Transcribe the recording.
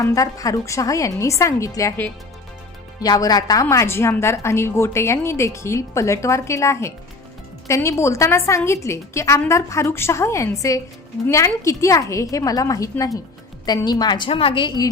आमदार फारुख शाह यांनी सांगितले आहे. यावर आता माजी आमदार अनिल गोटे यांनी देखील पलटवार केला आहे. त्यांनी बोलताना सांगितले की आमदार फारुख शाह यांचे ज्ञान किती आहे हे मला माहीत नाही. त्यांनी माझ्या मागे.